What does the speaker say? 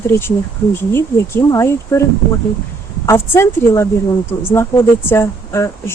Концентричних кругів, які мають переходи. А в центрі лабіринту знаходиться